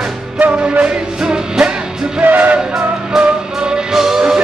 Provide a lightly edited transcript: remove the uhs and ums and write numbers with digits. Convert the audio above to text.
Already so cat to bed.